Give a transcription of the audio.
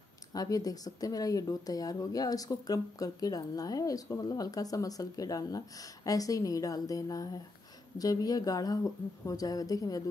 आप ये देख सकते हैं मेरा ये डो तैयार हो गया। और इसको क्रम्प करके डालना है, इसको मतलब हल्का सा मसल के डालना, ऐसे ही नहीं डाल देना है। जब ये गाढ़ा हो जाएगा, देखिए मेरा दूध।